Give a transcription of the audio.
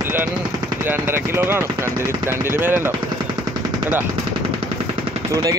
2.5 kilo കാണും. രണ്ടില് മേലെ ഉണ്ടാവും കേട്ടാ. ചൂണ്ടയ്ക്ക്.